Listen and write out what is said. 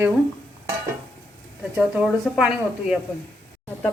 घेऊन त्याच्यावर थोडंसं पाणी ओतूया आपण. आता.